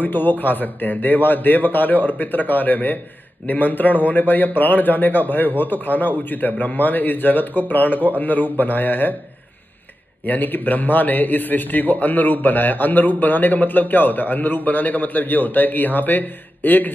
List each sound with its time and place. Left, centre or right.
0.0 s a man's voice: left
10.2 s a man's voice: left